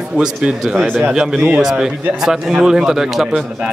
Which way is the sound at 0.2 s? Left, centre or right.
Centre.